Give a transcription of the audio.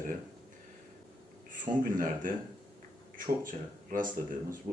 Son günlerde çokça rastladığımız bu